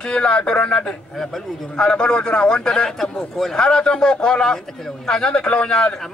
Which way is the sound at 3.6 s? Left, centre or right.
Left.